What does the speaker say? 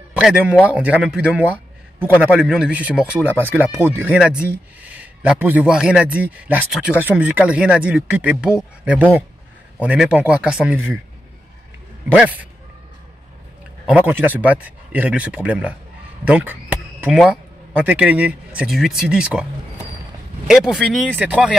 Près d'un mois, on dira même plus d'un mois. Pourquoi on n'a pas le million de vues sur ce morceau-là? Parce que la prod, rien à dire. La pose de voix, rien à dire. La structuration musicale, rien à dire. Le clip est beau. Mais bon, on n'est même pas encore à 400 000 vues. Bref, on va continuer à se battre et régler ce problème-là. Donc, pour moi, Antekelenye, c'est du 8 sur 10, quoi. Et pour finir, ces trois